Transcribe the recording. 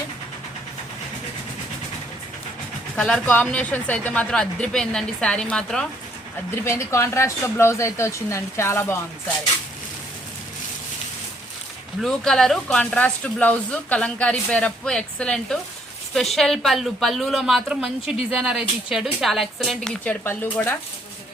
Colour combinations అయితే మాత్రం అద్రిపోయిందండి. శారీ మాత్రం అద్రిపోయింది. కాంట్రాస్ట్లో బ్లౌజ్ అయితే వచ్చిందండి. చాలా బాగుంది sari. Blue colour contrast blouse, Kalamkari pair up, excellent. Special పళ్ళు. పళ్ళులో మాత్రం మంచి డిజైనర్ అయితే ఇచ్చాడు. చాలా ఎక్సలెంట్గా ఇచ్చాడు పళ్ళు కూడా.